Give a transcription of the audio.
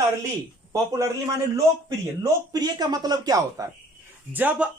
Popularly माने लोकप्रिय। लोकप्रिय का मतलब क्या होता है? जब